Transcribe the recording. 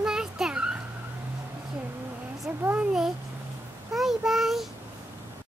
ました。一緒に遊ぼうね。バイバイ。